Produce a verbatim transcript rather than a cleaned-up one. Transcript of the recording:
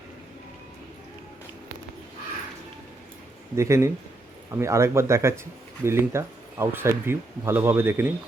দেখে নিন, আমি আরেকবার দেখাচ্ছি বিল্ডিংটা, আউটসাইড ভিউ ভালোভাবে দেখে নিন।